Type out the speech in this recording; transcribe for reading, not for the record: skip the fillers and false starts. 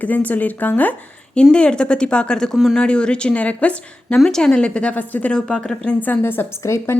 இருக்குதுன்னு சொல்லியிருக்காங்க. இந்த இடத்த பற்றி பார்க்குறதுக்கு முன்னாடி ஒரு சின்ன ரெக்வஸ்ட், நம்ம சேனலில் இப்போ தான் ஃபஸ்ட்டு தடவை பார்க்குற ஃப்ரெண்ட்ஸ் அந்த சப்ஸ்கிரைப் பண்ணி.